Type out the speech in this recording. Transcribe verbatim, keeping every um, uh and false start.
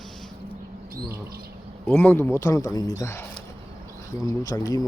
뭐 원망도 못하는 땅입니다. 물 잠기면.